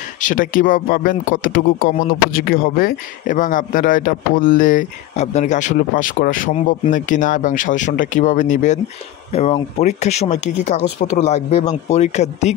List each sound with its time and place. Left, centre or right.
0.2 s speech: left